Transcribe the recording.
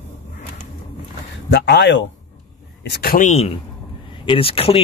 The aisle is clean. It is clear.